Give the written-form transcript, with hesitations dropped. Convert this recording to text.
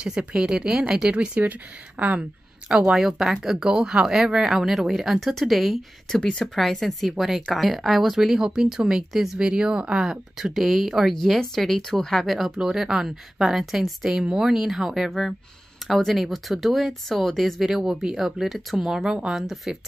Participated in. I did receive it a while back ago. However, I wanted to wait until today to be surprised and see what I got. I was really hoping to make this video today or yesterday to have it uploaded on Valentine's Day morning. However, I wasn't able to do it, so this video will be uploaded tomorrow on the 15th.